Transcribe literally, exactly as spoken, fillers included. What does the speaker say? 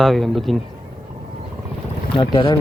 આવે બધી અત્યારે.